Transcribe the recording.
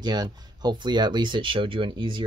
Again, hopefully at least it showed you an easier